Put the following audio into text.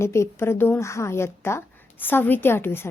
आणि पेपर 2 हा इयत्ता सहावी ते आठवीसाठी.